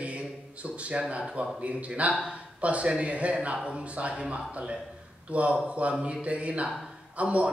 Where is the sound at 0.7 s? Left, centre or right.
Right.